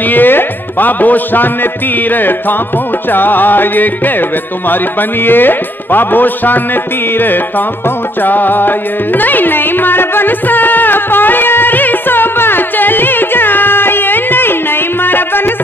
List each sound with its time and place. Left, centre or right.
0.0 s music: left